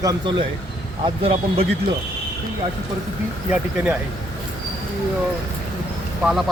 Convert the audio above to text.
काम चालू आहे. आज जर आपण बघितलं की अशी परिस्थिती या ठिकाणी आहे की पाला.